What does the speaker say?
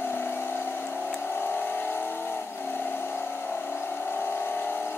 (no speech)